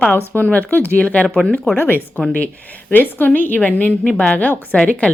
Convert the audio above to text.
పావు స్పూన్ వరకు జీలకర్ర పొడిని కూడా వేసుకోండి. వేసుకొని ఇవన్నింటిని బాగా ఒకసారి.